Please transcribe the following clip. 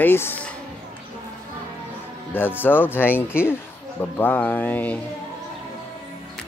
Guys, that's all. Thank you. Bye-bye.